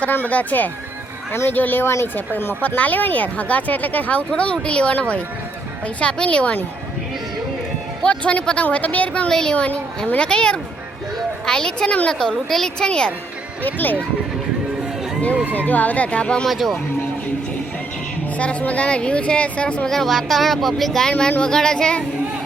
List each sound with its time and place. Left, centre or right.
0.0 s speech: left
8.0 s speech: left
9.3 s speech: centre
9.6 s speech: left
12.3 s speech: centre
13.7 s speech: left
15.5 s speech: left
16.5 s speech: centre
18.3 s speech: left; by 21.1 s centre
21.1 s speech: centre